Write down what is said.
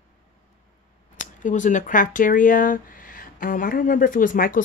It was in the craft area. I don't remember if it was Michael's.